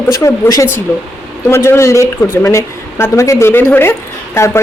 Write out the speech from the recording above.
উপোস করে বসেছিল, তোমার জন্য লেট করছে, মানে মা তোমাকে দেবে ধরে, তারপরে।